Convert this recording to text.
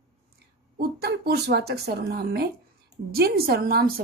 उत्तम पुरुषवाचक सर्वनाम में जिन सर्वनाम